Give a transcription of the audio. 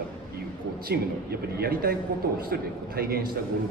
っていう、こうチームのやっぱりやりたいことを一人でこう体現したゴール。